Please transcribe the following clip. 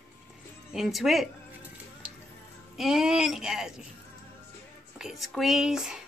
Into it. And it goes. Okay, squeeze.